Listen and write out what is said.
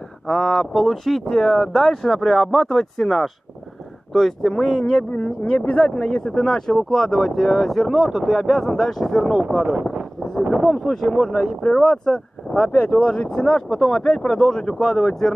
Получить дальше, например, обматывать сенаж. То есть мы не обязательно, если ты начал укладывать зерно, то ты обязан дальше зерно укладывать. В любом случае можно и прерваться, опять уложить сенаж, потом опять продолжить укладывать зерно.